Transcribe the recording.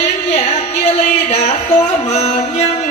Tiếng nhạc chia ly đã xóa mờ nhân.